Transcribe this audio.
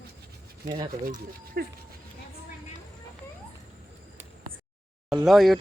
મેં તો વહી ગયું. હેલો.